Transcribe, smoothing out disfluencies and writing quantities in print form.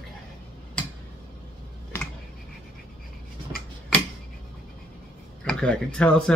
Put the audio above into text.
Okay, I can tell it's